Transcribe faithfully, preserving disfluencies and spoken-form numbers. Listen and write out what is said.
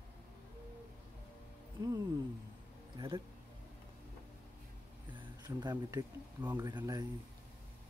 Mm, got it. Yeah, sometimes it take longer than I.